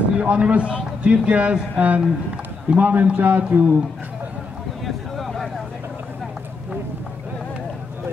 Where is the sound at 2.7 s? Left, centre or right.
Right.